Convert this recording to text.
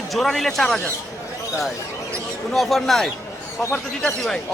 জোড়া নিলে 4000। তাই কোনো অফার নাই? অফার তো দিতেছি ভাই।